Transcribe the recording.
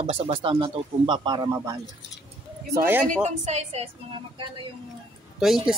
Basta-basta natutumba para mabali. So, Yung mga ayan po. Ganitong sizes, mga magkano yung 20.